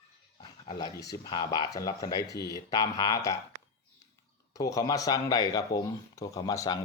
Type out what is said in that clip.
อันละ25 บาทสำหรับท่านใดที่ตามหากะ โทรเข้ามาสั่งได้ครับผม โทรเข้ามาสั่ง